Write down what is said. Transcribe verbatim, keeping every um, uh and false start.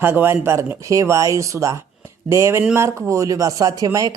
ഭഗവാൻ പറഞ്ഞു, ഹേ വായുസുത, ദേവന്മാർക്ക് പോലും അസാധ്യമായ.